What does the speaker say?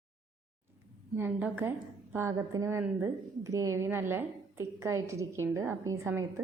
ഞണ്ടൊക്കെ പാകത്തിന് വെന്ത് ഗ്രേവി നല്ല തിക്കായിട്ടിരിക്കുന്നുണ്ട്. അപ്പോൾ ഈ സമയത്ത്